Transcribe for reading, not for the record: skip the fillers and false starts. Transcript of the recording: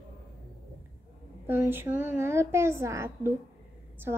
Não é nada pesado. Só.